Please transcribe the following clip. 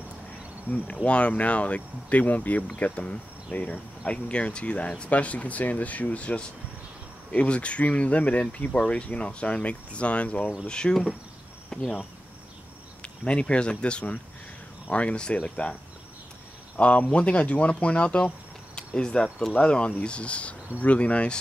want them now, like, they won't be able to get them later. I can guarantee that, especially considering this shoe is just, it was extremely limited and people are already, you know, starting to make designs all over the shoe. You know, many pairs like this one aren't going to stay like that. One thing I do want to point out though is that the leather on these is really nice.